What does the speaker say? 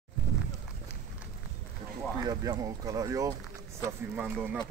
Ecco qui abbiamo Calaiò, sta filmando.